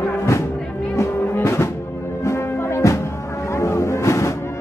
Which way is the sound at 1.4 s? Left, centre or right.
Left.